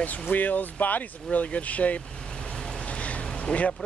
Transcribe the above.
Nice wheels, body's in really good shape. We have put